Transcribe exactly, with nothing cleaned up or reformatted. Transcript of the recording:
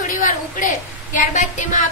થોડી વાર ઉકળે ત્યારબાદ તેમાં.